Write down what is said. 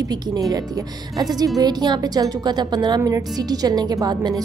फीकी नहीं रहती है। अच्छा जी, वेट यहाँ पे चल चुका था 15 मिनट। सीटी चलने के बाद मैंने।